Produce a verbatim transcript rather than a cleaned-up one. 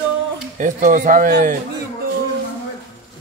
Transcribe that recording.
Esto sabe.